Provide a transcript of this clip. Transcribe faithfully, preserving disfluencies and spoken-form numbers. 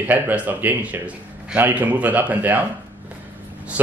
Headrest of gaming chairs. Now you can move it up and down.